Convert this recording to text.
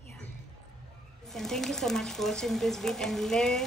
Yeah. And thank you so much for watching this video, and let